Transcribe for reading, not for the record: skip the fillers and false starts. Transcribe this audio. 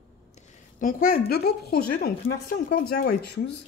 Donc ouais, deux beaux projets. Donc merci encore DIY Choose.